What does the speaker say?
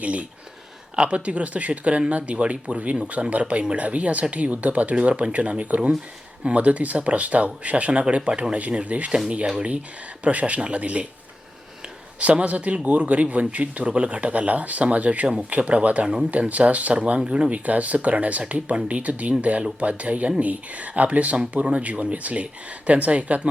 केली. आपत्तीग्रस्त शेतकऱ्यांना दिवाळीपूर्वी नुकसान भरपाई मिळावी यासाठी युद्धपातळीवर पंचनामे करून मदतीचा प्रस्ताव शासनाकडे पाठवण्याचे निर्देश त्यांनी यावेळी प्रशासनाला दिले. समाजातील गोरगरीब, वंचित, दुर्बल घटकाला समाजाच्या मुख्य प्रवाहात आणून त्यांचा सर्वांगीण विकास करण्यासाठी पंडित दीनदयाल उपाध्याय यांनी आपले संपूर्ण जीवन वेचले. त्यांचा एकात्म.